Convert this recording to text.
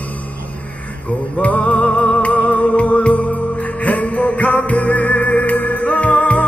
고마워요. 행복합니다.